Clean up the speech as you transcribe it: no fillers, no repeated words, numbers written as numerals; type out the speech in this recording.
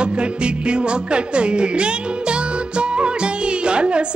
ఒకటికి ఒకటై రెండు తోడై. కలసి.